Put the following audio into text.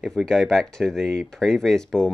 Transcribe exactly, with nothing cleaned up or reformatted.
If we go back to the previous bull